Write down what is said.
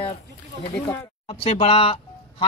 Helicopter सबसे बड़ा।